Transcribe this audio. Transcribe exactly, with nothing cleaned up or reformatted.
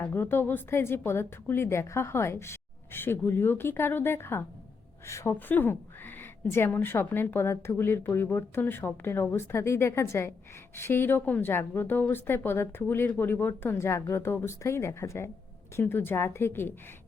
জাগ্রত অবস্থায় যে পদার্থগুলি দেখা হয়, সেগুলিও কি কারো দেখা স্বপ্ন? যেমন স্বপ্নের পদার্থগুলির পরিবর্তন স্বপ্নের অবস্থাতেই দেখা যায়, সেই রকম জাগ্রত অবস্থায় পদার্থগুলির পরিবর্তন জাগ্রত অবস্থায় দেখা যায়। কিন্তু যা থেকে।